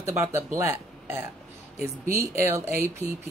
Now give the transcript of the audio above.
About the Blapp app. It's Blapp.